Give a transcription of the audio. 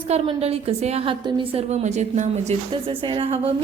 नमस्कार मंडळी, कसे आहात तुम्ही सर्व? मजेत ना? मजेतच असायला हवं.